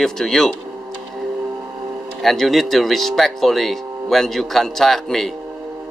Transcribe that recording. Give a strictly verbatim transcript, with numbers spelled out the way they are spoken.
Give to you. And you need to respectfully when you contact me.